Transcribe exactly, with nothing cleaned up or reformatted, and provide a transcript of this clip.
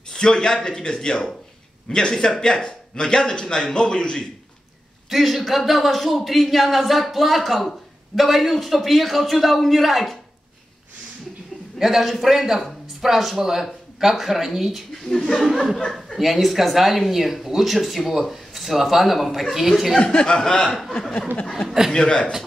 Все я для тебя сделал. Мне шестьдесят пять, но я начинаю новую жизнь. Ты же, когда вошел три дня назад, плакал, говорил, что приехал сюда умирать. Я даже френдов спрашивала, как хоронить. И они сказали мне, лучше всего в целлофановом пакете. Ага, умирать.